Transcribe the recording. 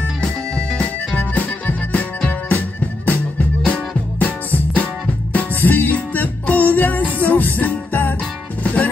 Si te podrás ausentar.